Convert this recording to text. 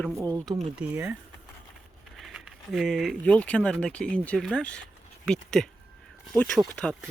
Oldu mu diye. Yol kenarındaki incirler bitti. O çok tatlı.